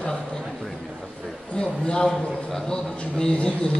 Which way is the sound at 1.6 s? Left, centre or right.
Left.